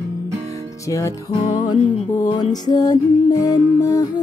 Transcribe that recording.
Chợt hồn buồn dần mênh mang.